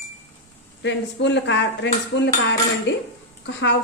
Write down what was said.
2 స్పూన్ల కారం అండి. ఒక హాఫ్.